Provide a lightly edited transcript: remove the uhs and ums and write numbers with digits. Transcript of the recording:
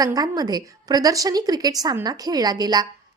संघांमध्ये प्रदर्शनी क्रिकेट सामना खेळला गेला.